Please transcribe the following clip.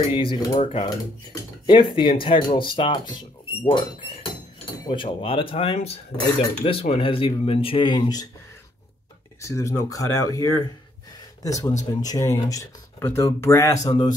Easy to work on if the integral stops work, which a lot of times they don't. This one has even been changed. You see there's no cutout here. This one's been changed, but the brass on those